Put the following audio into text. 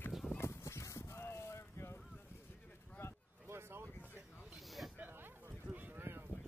Oh, there we go. Plus, I want to be sitting cruising around.